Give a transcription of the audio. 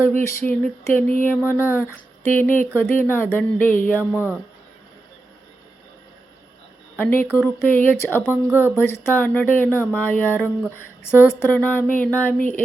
विषी नित्य नियमन तेणे कधी ना दंडे यम. अनेक रूपे यज अभंग भजता नडे न मायारंग. सहस्त्रनामे नामी.